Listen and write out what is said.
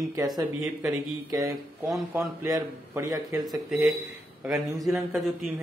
कैसा बिहेव करेगी, कौन कौन प्लेयर बढ़िया खेल सकते हैं। अगर न्यूजीलैंड का जो टीम।